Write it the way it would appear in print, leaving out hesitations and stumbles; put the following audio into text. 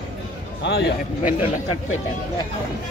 Ah, ya. Vendo las carpetas.